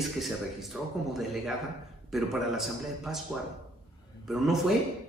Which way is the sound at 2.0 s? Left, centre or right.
Centre.